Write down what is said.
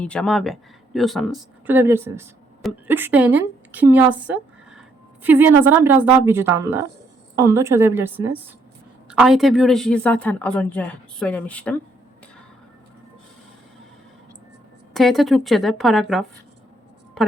Abi diyorsanız çözebilirsiniz. 3D'nin kimyası fiziğe nazaran biraz daha vicdanlı. Onu da çözebilirsiniz. AYT biyolojiyi zaten az önce söylemiştim. TYT Türkçe'de paragraf.